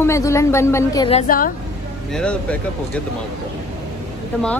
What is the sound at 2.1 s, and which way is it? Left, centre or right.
Speech, centre.